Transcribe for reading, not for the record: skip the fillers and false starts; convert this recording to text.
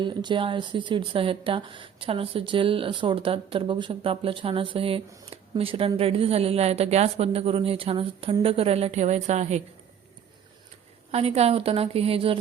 जे आळसी सीड्स आहेत त्या छान असं जेल सोडतात. तर बघू शकता, आपलं छान असं हे मिश्रण रेडी झालेलं आहे. तर गॅस बंद करून हे छान असं थंड करायला ठेवायचं आहे. आणि काय होतं ना की हे जर